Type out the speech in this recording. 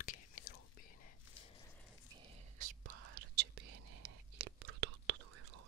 Che mi trovo bene e sparge bene il prodotto dove voglio.